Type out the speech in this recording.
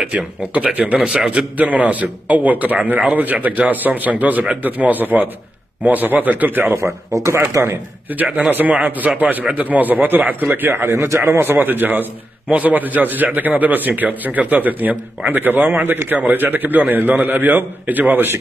قطعتين، والقطعتين ذنب بسعر جدا مناسب. أول قطعه من العرض يجي عندك جهاز سامسونج دوز بعده مواصفات، مواصفات الكل تعرفها. والقطعه الثانية تجي عندنا هنا سماعه 19 بعده مواصفات، راح اذكر لك إياها حاليا. نرجع على مواصفات الجهاز. مواصفات الجهاز يجي عندك هنا double SIM card، SIM كارتات اثنين، وعندك ال RAM وعندك الكاميرا. يجي عندك بلونين، اللون الأبيض يجي بهذا الشكل.